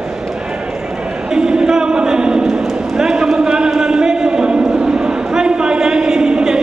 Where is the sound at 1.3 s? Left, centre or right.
Centre.